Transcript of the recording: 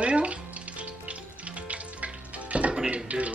Oil. What are you gonna do?